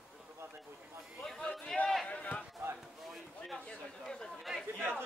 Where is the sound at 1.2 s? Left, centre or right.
Centre.